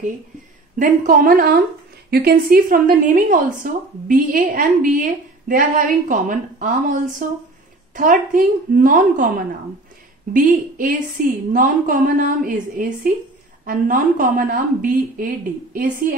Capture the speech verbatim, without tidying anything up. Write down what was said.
Okay. Then common arm, you can see from the naming also, B A and B A, they are having common arm also. Third thing, non-common arm. B A C, non-common arm is A C and non-common arm B A D. A C.